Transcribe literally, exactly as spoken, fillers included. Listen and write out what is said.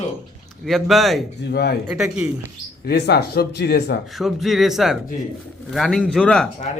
রিয়াদ ভাই। জি ভাই। এটা কি? রেসার, সবজি রেসার। সবজি রেসার। জি। রানিং জোড়া।